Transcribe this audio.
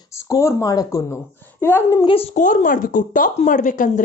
Score ಮಾಡೋಕ್ಕೂ. ಇವಾಗ ನಿಮಗೆ ಸ್ಕೋರ್ ಮಾಡಬೇಕು, ಟಾಪ್ ಮಾಡಬೇಕಂದ್ರೆ.